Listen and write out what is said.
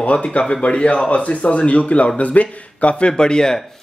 बहुत ही काफी बढ़िया और 6000 U की लाउडनेस भी काफी बढ़िया है।